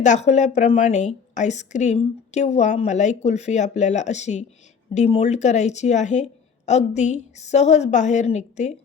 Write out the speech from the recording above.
दाखवल्याप्रमाणे आईस्क्रीम किंवा मलाई कुल्फी आपल्याला अशी डिमोल्ड करायची आहे. अगदी सहज बाहेर निघते.